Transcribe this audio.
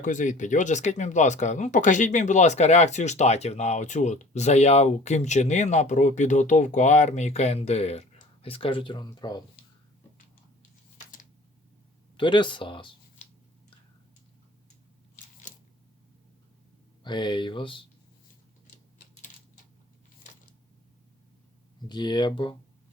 За відповідь. Отже, скажіть мені, будь ласка, ну покажіть мені, будь ласка, реакцію Штатів на оцю от заяву Кім Чен Ына про підготовку армії КНДР. Хай скажуть ровно правду. Торісас. Ейвас. Гебо.